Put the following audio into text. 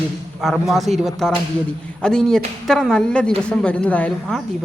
Arab മാസം 26-ാം തീയതി, അത് ഇനി എത്ര നല്ല ദിവസം വരുന്നതായാലും ആ ദിവസം.